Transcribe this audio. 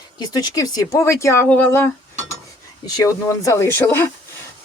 Кісточки всі повитягувала. І ще одну он залишила.